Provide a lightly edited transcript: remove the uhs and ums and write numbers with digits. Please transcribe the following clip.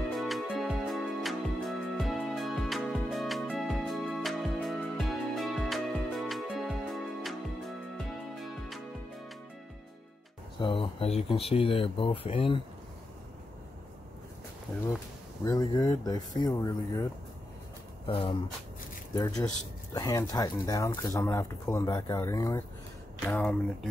So as you can see, they're both in. They look really good. They feel really good. They're just hand tightened down because I'm gonna have to pull them back out anyway. Now I'm gonna do